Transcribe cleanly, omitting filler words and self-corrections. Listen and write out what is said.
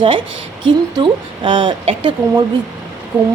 যায়, কিন্তু একটা কোমর।